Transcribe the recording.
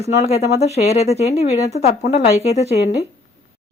తెలిసిన వాళ్ళకైతే మాత్రం షేర్ అయితే చేయండి. వీడియో అయితే తప్పకుండా లైక్ అయితే చేయండి.